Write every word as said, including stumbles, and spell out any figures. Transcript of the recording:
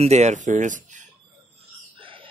Their fields.